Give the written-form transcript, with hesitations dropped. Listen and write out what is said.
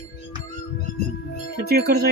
किती एकरचा?